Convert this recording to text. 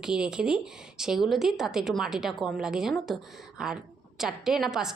রেখে দিই, সেগুলো দিই, তাতে একটু মাটিটা কম লাগে জানো তো। আর 4টে না 5।